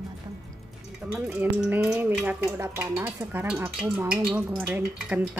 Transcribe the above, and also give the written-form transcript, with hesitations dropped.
Matang. Teman-teman, ini minyaknya udah panas. Sekarang aku mau ngegoreng kentang.